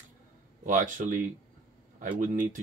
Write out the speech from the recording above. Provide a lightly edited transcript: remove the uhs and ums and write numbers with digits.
Well, actually, I would need to